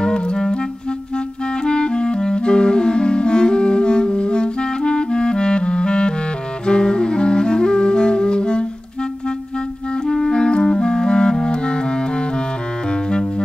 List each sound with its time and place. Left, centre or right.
0.0 s clarinet: left
1.6 s clarinet: left
6.6 s music: left
10.0 s clarinet: centre
10.3 s clarinet: left
12.9 s music: left